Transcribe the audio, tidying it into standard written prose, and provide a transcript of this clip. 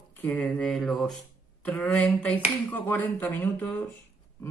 Que de los 35 a 40 minutos.